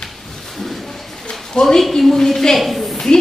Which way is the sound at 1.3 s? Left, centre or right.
Centre.